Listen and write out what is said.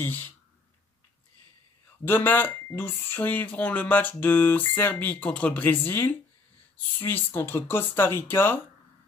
Demain, nous suivrons le match de Serbie contre le Brésil, Suisse contre Costa Rica.